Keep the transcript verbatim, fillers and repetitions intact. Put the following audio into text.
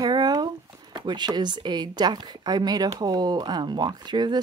Tarot, which is a deck. I made a whole um, walkthrough of this.